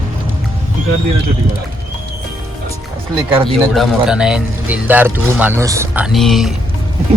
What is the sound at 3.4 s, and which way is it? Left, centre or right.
A man's voice, centre.